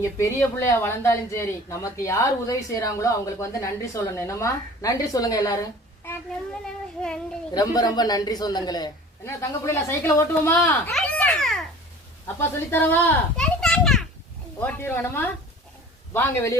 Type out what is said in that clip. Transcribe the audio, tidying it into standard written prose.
நீங்க பெரிய பிள்ளையா வளர்ந்தாலும் சரி, நமக்கு யார் உதவி செய்யறாங்களோ அவங்களுக்கு வந்து நன்றி சொல்லணும். என்னம்மா நன்றி சொல்லுங்க எல்லாரும். ரொம்ப ரொம்ப நன்றி சொந்தங்களே. என்ன தங்க பிள்ளைல சைக்கிளை ஓட்டுவோமா? அப்பா சொல்லி தரவா? ஓட்டிடுவோம். என்னம்மா வாங்க வெளியே.